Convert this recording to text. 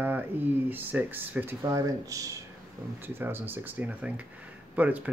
E6 55 inch from 2016, I think, but it's pretty